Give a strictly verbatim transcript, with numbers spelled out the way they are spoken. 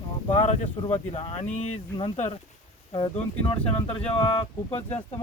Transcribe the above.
बहाराच्या सुरुवातीला आणि नंतर दोन तीन वर्षानंतर जेव्हा खूपच जास्त.